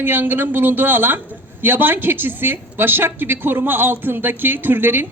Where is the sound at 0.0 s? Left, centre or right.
Right.